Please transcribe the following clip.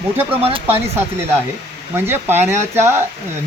मोठ्या प्रमाणात पाणी साचलेलं आहे. म्हणजे पाण्याचा.